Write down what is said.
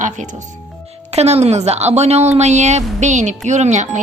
Afiyet olsun. Kanalımıza abone olmayı, beğenip yorum yapmayı